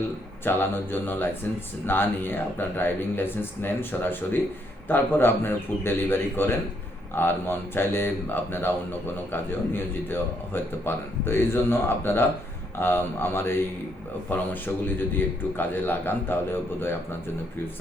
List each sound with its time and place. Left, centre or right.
0.4 s a man's voice: left